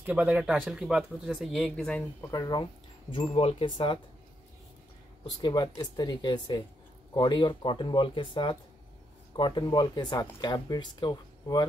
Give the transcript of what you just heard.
उसके बाद अगर टाशल की बात करूँ तो जैसे ये एक डिज़ाइन पकड़ रहा हूँ जूट बॉल के साथ, उसके बाद इस तरीके से कौड़ी और कॉटन बॉल के साथ, कॉटन बॉल के साथ कैप बीड्स का वर्क।